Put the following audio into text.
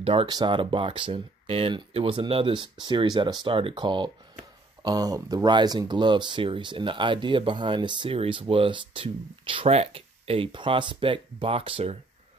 Dark Side of Boxing. And it was another series that I started called the Rising Glove series. And the idea behind the series was to track a prospect boxer.